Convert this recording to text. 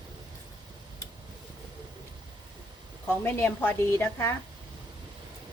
ของแม่เนียมพอดีนะคะ